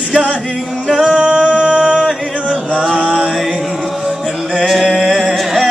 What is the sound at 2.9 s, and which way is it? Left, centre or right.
Mantra, right.